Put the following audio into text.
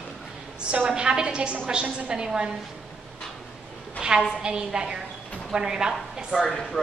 So I'm happy to take some questions if anyone has any that you're wondering about. Yes? Sorry to interrupt.